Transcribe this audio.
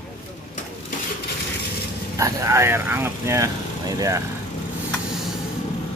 Ada air angetnya, ini dia.